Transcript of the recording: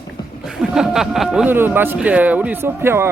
오늘은 맛있게 우리 소피아와.